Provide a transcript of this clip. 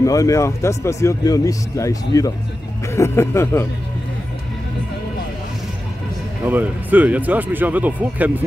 Mal mehr. Das passiert mir nicht gleich wieder. Jawohl. So, jetzt werde ich mich ja wieder vorkämpfen.